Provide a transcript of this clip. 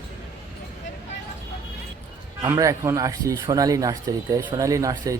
আমরা এখন আসছি সোনালী নার্সারিতে। সোনালী নার্সারি।